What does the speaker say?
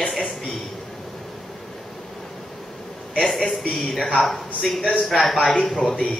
SSB SSB นะครับ Single Strand Binding Protein.